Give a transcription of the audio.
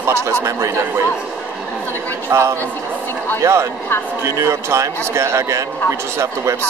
Much less memory that way. Yeah, and the New York Times, again, we just have the website.